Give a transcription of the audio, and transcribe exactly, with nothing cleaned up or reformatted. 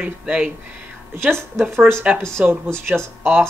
Everything. Just the first episode was just awesome.